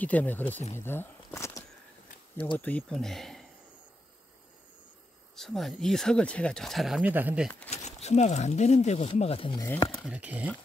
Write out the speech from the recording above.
때문에 그렇습니다. 이것도 이쁘네. 수마, 이 석을 제가 잘 압니다. 근데 수마가 안 되는 데고 수마가 됐네. 이렇게.